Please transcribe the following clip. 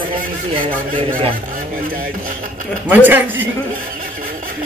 Mereka yang ngisi ya, yang dia ya. Mancanji.